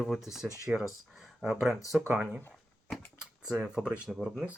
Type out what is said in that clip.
Дивитися ще раз бренд Sokani. Це фабричне виробництво.